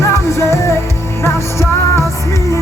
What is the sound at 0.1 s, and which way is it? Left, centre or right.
Music, left.